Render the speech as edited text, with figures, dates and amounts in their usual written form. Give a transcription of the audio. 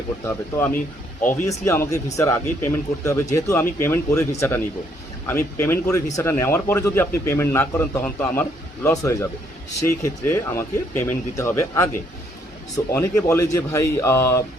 করতে হবে। তো আমি অবভিয়াসলি আমাকে ভিসার আগেই পেমেন্ট করতে হবে, যেহেতু আমি পেমেন্ট করে ভিসাটা নিব। আমি পেমেন্ট করে ভিসাটা নেওয়ার পরে যদি আপনি পেমেন্ট না করেন, তখন তো আমার লস হয়ে যাবে। সেই ক্ষেত্রে আমাকে পেমেন্ট দিতে হবে আগে। সো অনেকে বলে যে ভাই,